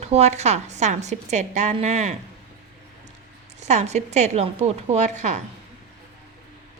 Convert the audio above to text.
ทวดค่ะ 37ด้านหน้า 37หลวงปู่ทวดค่ะ